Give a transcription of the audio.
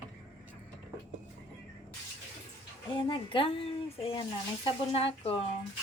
Ayan na guys, ayan na. May sabon na ako.